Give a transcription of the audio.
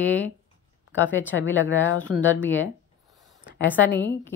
ये काफ़ी अच्छा भी लग रहा है और सुंदर भी है। ऐसा नहीं कि।